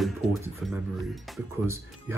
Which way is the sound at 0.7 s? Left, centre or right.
Centre.